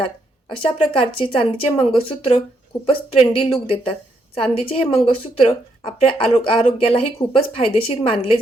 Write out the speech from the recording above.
अशा प्रकारचे चांदीचे मंगळसूत्र खूपच ट्रेंडी लुक देतात. चांदीचे हे मंगळसूत्र आपल्या आरोग्यालाही खूपच फायदेशीर मानले.